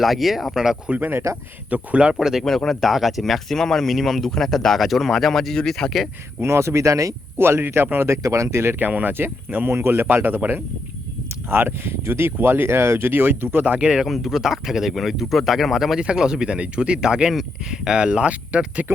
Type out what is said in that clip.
লাগিয়ে আপনারা খুলবেন এটা। তো খোলার পরে দেখবেন ওখানে দাগ আছে, ম্যাক্সিমাম আর মিনিমাম দুখানে একটা দাগ আছে। ওর মাঝামাঝি যদি থাকে কোনো অসুবিধা নেই, কোয়ালিটিটা আপনারা দেখতে পারেন তেলের কেমন আছে, মন করলে পাল্টাতে পারেন। আর যদি ওই দুটো দাগের এরকম দুটো দাগ থাকে দেখবেন, ওই দুটো দাগের মাঝামাঝি থাকলে অসুবিধা নেই। যদি দাগের লাস্টটার থেকে।